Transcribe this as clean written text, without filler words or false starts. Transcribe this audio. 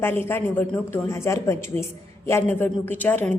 पालिका निवडणूक 2025 या निवडणुकीच्या.